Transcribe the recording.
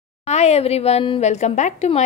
Hi everyone, welcome back to my